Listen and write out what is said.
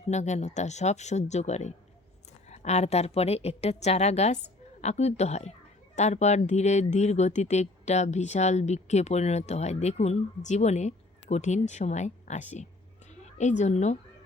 না কেন তা সব সহ্য করে। আর তারপরে একটা চারা গাছ আকৃত হয়, তারপর ধীরে ধীর গতিতে একটা বিশাল বৃক্ষে পরিণত হয়। দেখুন, জীবনে কঠিন সময় আসে, এই জন্য।